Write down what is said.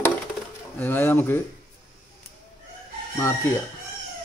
അതേമാതിരി നമുക്ക് മാർക്ക് ചെയ്യാം.